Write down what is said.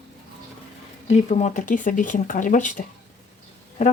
Ліпимо такі собі хінкалі, бачите?